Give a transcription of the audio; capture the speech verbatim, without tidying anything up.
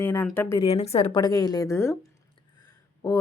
నేనంతా బిర్యానీకి సరిపడగా వేయలేదు.